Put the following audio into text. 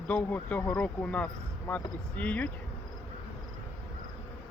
Довго цього року у нас матки сіють.